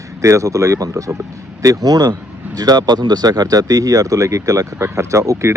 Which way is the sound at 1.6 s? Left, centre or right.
Right.